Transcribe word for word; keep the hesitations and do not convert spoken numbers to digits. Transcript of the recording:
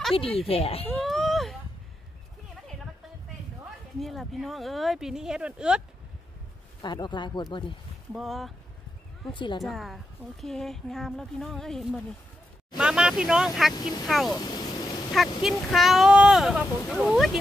คือดีแท้ นี่แหละพี่น้องเอ้ยปีนี้เฮ็ดมันอึด ปาดออกลายโหดบ่นี่ บ่ มันสิละเนาะ จ้าโอเค งามแล้วพี่น้องเอ้ยเห็นบ่นี่มามาพี่น้องพักกินข้าวพักกินข้าวโอ้ยกิน